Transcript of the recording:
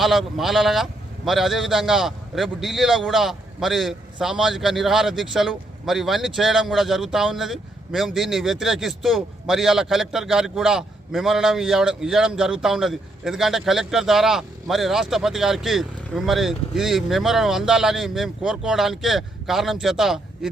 మాలలుగా మరి అదేవిధంగా రేపు ఢిల్లీలో కూడా మరి సామాజిక నిరాహార దీక్షలు మరి ఇవన్నీ చేయడం కూడా జరుగుతూ ఉన్నది. మేము దీన్ని వ్యతిరేకిస్తూ మరి అలా కలెక్టర్ గారికి కూడా మెమోరాండం ఇవ్వడం జరుగుతూ ఉన్నది. ఎందుకంటే కలెక్టర్ ద్వారా మరి రాష్ట్రపతి గారికి మరి ఇది మెమోరాండం అందాలని మేము కోరుకోవడానికే కారణం చేత ఈ.